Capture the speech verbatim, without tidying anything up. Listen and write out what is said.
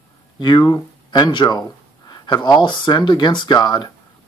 you, and Joe have all sinned against God.